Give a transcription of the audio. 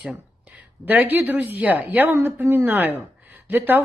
Дорогие друзья, я вам напоминаю, для того,